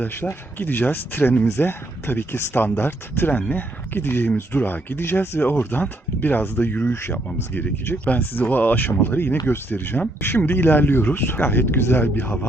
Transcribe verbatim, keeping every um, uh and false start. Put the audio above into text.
Arkadaşlar, gideceğiz trenimize. Tabii ki standart trenle gideceğimiz durağa gideceğiz ve oradan biraz da yürüyüş yapmamız gerekecek. Ben size o aşamaları yine göstereceğim. Şimdi ilerliyoruz. Gayet güzel bir hava.